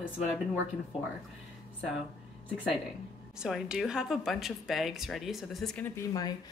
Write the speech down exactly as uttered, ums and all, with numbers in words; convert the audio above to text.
This is what I've been working for. So it's exciting. So I do have a bunch of bags ready. So this is gonna be my